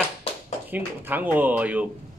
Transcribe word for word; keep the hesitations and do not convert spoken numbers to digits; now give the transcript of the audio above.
听谈过有。